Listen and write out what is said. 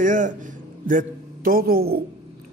De todo.